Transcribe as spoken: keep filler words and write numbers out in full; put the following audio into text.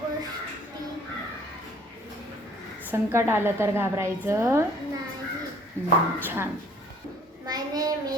गोष्टी. संकट आलं तर घाबरायचं नाही. हम्म, छान. My name.